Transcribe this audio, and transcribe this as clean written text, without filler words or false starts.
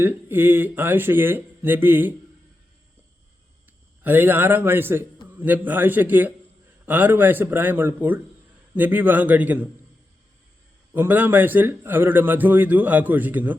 ഈ ആയിഷയെ നബി, അതായത് 6-ാം വയസ്സ്, ആയിഷയ്ക്ക് 6 വയസ്സ് പ്രായമുള്ളപ്പോൾ നബി വിവാഹം കഴിക്കുന്നു. 9-ാം വയസ്സിൽ അവരുടെ മധുവിധു ആഘോഷിക്കുന്നു.